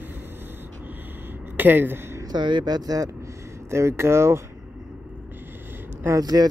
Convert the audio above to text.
Okay, sorry about that. There we go. Now there.